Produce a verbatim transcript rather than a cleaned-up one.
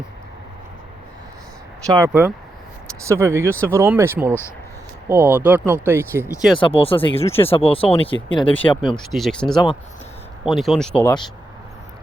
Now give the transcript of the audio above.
Çarpı sıfır virgül sıfır on beş mi olur? O dört nokta iki. iki hesap olsa sekiz, üç hesap olsa on iki. Yine de bir şey yapmıyormuş diyeceksiniz ama on iki on üç dolar.